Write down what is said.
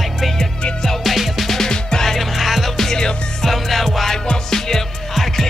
Like me, you get your ass burned by them hollow tips. Oh no, I won't slip. I